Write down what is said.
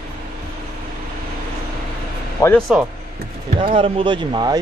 Olha só, cara, mudou demais.